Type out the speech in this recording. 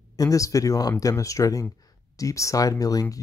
In this video, I'm demonstrating deep side milling